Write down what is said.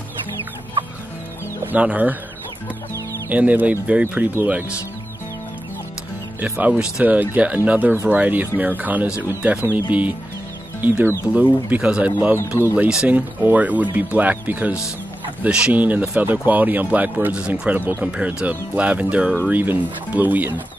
Not her. And they lay very pretty blue eggs. If I was to get another variety of Maremmanas, it would definitely be either blue, because I love blue lacing, or it would be black because the sheen and the feather quality on black birds is incredible compared to lavender or even blue Wheaton.